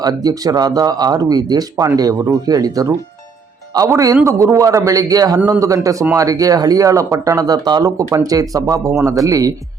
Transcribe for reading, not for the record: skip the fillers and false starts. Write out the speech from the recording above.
ಅಧ್ಯಕ್ಷರಾದ ಆರ್.ವಿ. ದೇಶಪಾಂಡೆಯವರು ಹೇಳಿದರು. ಅವರು ಇಂದು ಗುರುವಾರ ಬೆಳಿಗ್ಗೆ 11 ಗಂಟೆ ಸುಮಾರಿಗೆ ಹಳಿಯಾಳ ಪಟ್ಟಣದ ತಾಲೂಕು ಪಂಚಾಯತ್ ಸಭಾಭವನದಲ್ಲಿ.